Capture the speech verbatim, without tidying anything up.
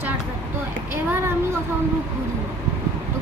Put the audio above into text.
Charger. তো এবার আমি কথা বলবো ঘড়ি। তো।